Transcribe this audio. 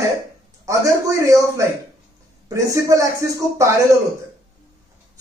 है, अगर कोई ray of light principal axis को पैरेलल होता है।